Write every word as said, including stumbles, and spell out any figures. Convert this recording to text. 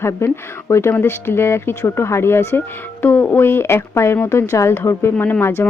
খাবেন। ওইটা আমাদের স্টিলের একটি ছোটো হাঁড়ি আছে, তো ওই এক পায়ের মতন চাল ধরবে, মানে মাঝে।